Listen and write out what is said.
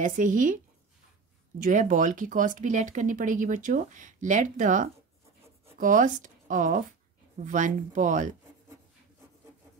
ऐसे ही जो है बॉल की कॉस्ट भी लेट करनी पड़ेगी बच्चों। Let the cost of one ball।